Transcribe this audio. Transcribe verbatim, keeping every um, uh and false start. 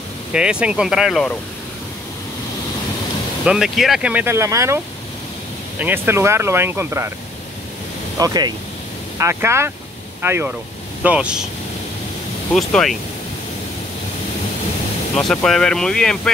Que es encontrar el oro. Donde quiera que metan la mano, en este lugar lo van a encontrar. Ok, acá hay oro. Dos. Justo ahí. No se puede ver muy bien, pero